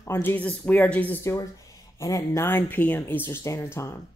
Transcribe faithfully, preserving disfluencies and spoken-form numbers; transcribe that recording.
on Jesus, We Are Jesus Doers, and at nine P M Eastern Standard Time.